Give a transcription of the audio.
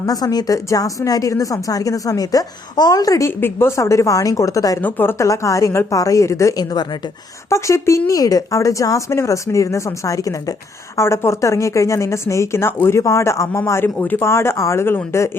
വന്ന സമയത്ത് ജാസ്മിനായിട്ട് ഇരുന്ന് സംസാരിക്കുന്ന സമയത്ത് already big boss അവിടെ ഒരു വാണിംഗ് കൊടുത്തതായിരുന്നു, പുറത്തുള്ള കാര്യങ്ങൾ പറയരുത് എന്ന് പറഞ്ഞിട്ട്. പക്ഷെ പിന്നീട് അവിടെ ജാസ്മിനും റസ്മിനും ഇരുന്ന് സംസാരിക്കുന്നുണ്ട്. അവിടെ പുറത്തിറങ്ങിക്കഴിഞ്ഞാൽ നിന്നെ സ്നേഹിക്കുന്ന ഒരുപാട് അമ്മമാരും ഒരുപാട് ആളുകളുണ്ട്.